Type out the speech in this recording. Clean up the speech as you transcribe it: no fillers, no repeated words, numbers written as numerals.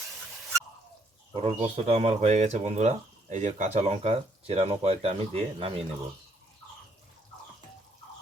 পটল পোস্তটা আমার হয়ে গেছে বন্ধুরা। এই যে কাঁচা লঙ্কা চেরানো কয়েকটা আমি দিয়ে নামিয়ে নেব।